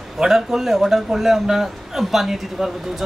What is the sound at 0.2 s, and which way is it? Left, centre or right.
A man's voice, centre.